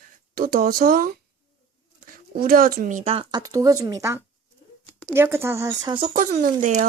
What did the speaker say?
또 넣어서 우려줍니다. 아, 또 녹여줍니다. 이렇게 다 잘 섞어줬는데요.